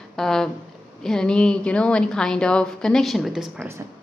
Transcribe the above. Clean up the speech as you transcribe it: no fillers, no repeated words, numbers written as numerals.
any, you know, any kind of connection with this person.